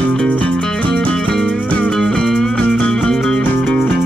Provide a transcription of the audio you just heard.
(no speech)